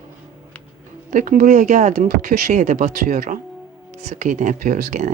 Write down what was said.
Bakın buraya geldim. Bu köşeye de batıyorum. Sık iğne yapıyoruz gene.